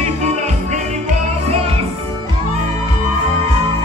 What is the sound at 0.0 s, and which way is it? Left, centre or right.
Music, right.